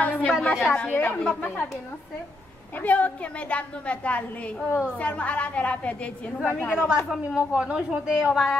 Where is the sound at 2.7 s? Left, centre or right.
Left.